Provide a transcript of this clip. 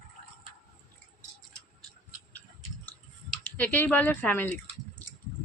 একেই বলে ফ্যামিলি।